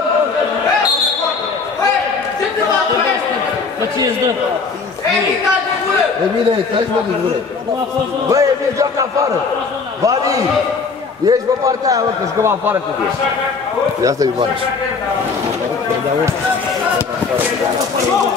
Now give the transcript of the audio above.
Bă, ce îți dă? Emile, stai și mă din gură. Băi, Emil, joacă afară. Vali, ești pe partea aia, mă, că jucăm afară cu tine. Ia stai, Vali.